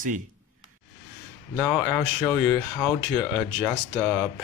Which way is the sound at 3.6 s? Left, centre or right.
Centre.